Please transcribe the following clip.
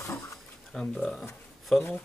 And a funnel.